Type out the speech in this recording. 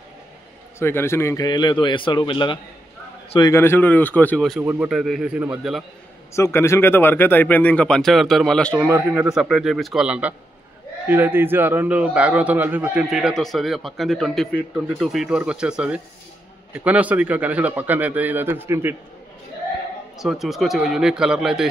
So ఈ గణేషుని ఇంకా వేయలేదు, వేస్తాడు మెల్లగా. సో ఈ గణేషుడు చూసుకోవచ్చు, ఇగో శివుని బొట్టు అయితే వేసేసిన మధ్యలో. సో గణేషునికి అయితే వర్క్ అయితే అయిపోయింది. ఇంకా పంచ కడతారు, మళ్ళీ స్టోన్ వర్కింగ్ అయితే సపరేట్ చేయించుకోవాలంట. ఇదైతే ఈజీ అరౌండ్ బ్యాక్గ్రౌండ్తో కలిపి 15 ఫీట్ అయితే వస్తుంది. పక్కనది 20 ఫీట్ 22 ఫీట్ వరకు వచ్చేస్తుంది, ఎక్కువనే వస్తుంది. ఇంకా గణేషుడు పక్కన అయితే ఇదైతే 15 ఫీట్. సో చూసుకోవచ్చు, యూనిక్ కలర్లో అయితే.